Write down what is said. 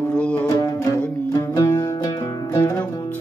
Kavrulup gönlüme bir umut.